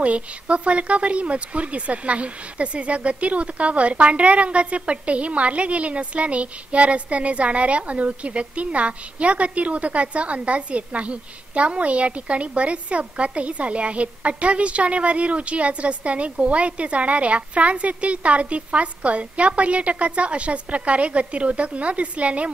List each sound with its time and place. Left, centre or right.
0.0 s speech: right